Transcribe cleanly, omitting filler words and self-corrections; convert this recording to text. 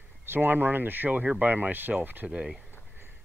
So I'm running the show here by myself today.